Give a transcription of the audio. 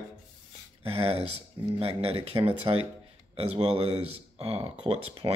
It has magnetic hematite as well as quartz point.